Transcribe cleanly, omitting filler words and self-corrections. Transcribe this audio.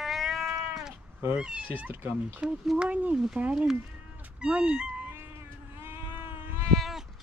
Her sister coming. Good morning, darling. Morning.